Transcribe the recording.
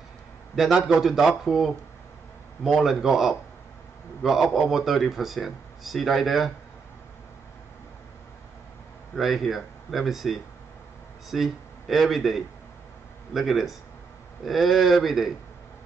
Then not go to dog pool, MOLN go up. Go up almost 30%. See right there? Right here. Let me see. See? Every day. Look at this. Every day.